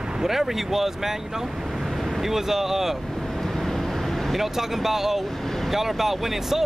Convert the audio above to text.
Whatever he was, man, you know. He was, you know, talking about, y'all are about winning souls.